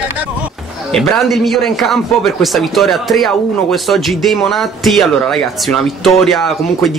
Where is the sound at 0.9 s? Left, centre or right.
Centre.